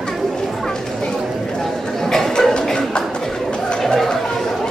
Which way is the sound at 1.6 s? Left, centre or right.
Centre.